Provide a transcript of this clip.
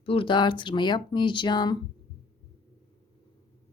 Burada artırma yapmayacağım.